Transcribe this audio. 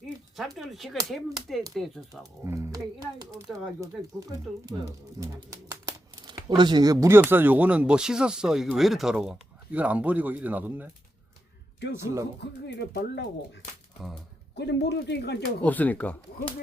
이 산쪽으로 시가 3번 됐었어. 근데 이날 없어가지고 요새 그것도 없어요. 어르신, 이게 물이 없어. 요거는 뭐 씻었어. 이게 왜 이리 더러워? 이건 안 버리고 이래 놔뒀네. 쓰려고? 그거 이래 발라고. 어. 근데 물이 없으니까 저 없으니까. 그게.